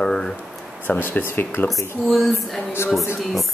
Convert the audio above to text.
Or some specific location? Schools and universities.